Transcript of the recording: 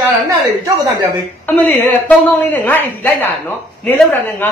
ရတာနှံ့နေပြီကျုပ်ပိုက်ဆံပြန်ပေး။ အမလေးဟဲ့3000လေးနဲ့ငါအိမ်ကြီးလိုက်လာနော်နေလောက်တာနဲ့ငါ။